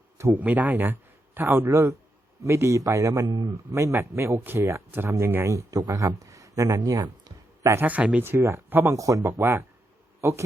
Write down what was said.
ถูกไม่ได้นะ ถ้าเอาฤกษ์ไม่ดีไปแล้วมันไม่ match ไม่โอเคอ่ะจะทำยังไงถูกไหมครับ ดังนั้นเนี่ย แต่ถ้าใครไม่เชื่อ เพราะบางคนบอกว่า โอเค